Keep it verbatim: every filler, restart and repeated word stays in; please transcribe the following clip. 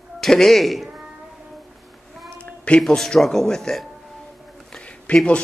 Today, people struggle with it. People